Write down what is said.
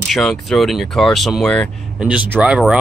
trunk, throw it in your car somewhere, and just drive around.